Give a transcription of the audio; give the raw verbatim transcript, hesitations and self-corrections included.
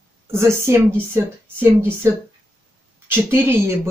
За семьдесят, семьдесят четыре ей было.